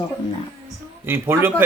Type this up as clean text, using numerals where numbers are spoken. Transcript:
이 볼륨.